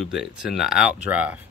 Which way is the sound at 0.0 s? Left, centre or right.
Centre.